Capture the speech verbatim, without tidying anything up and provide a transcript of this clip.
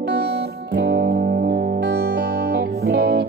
(no speech)